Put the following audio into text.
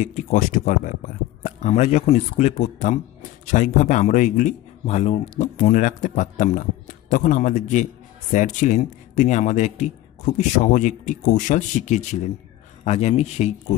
একটি কষ্টকর ব্যাপার। তা আমরা যখন স্কুলে পড়তাম, স্বাভাবিকভাবে আমরা এগুলি ভালো মতো মনে রাখতে পারতাম না। তখন আমাদের যে স্যার ছিলেন, তিনি আমাদের একটি খুবই সহজ একটি কৌশল শিখিয়েছিলেন। আজ আমি সেই